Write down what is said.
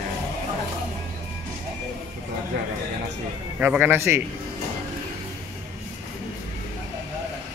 Itu aja, nggak pakai nasi. Nggak pakai nasi.